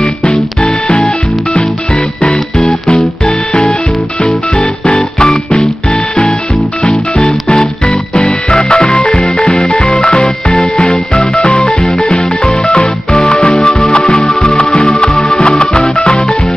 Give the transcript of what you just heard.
(no speech)